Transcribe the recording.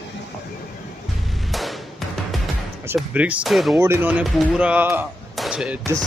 अच्छा, ब्रिक्स के रोड इन्होंने पूरा, अच्छा, जिस